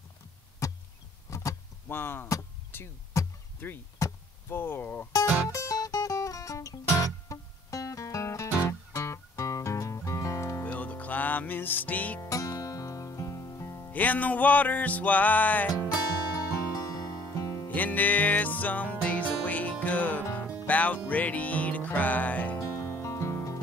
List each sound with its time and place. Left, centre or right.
0.6 s a sound: left
1.9 s music: left
4.0 s a sound: left
4.5 s music: left
5.5 s music: left
10.6 s music: left
12.2 s music: left
13.9 s music: left
16.3 s music: left
17.6 s music: left
22.6 s music: left